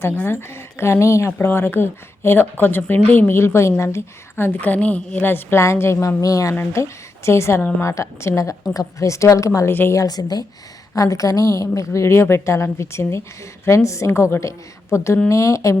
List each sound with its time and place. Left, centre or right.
0.3 s a woman's voice: left
10.9 s a woman's voice: left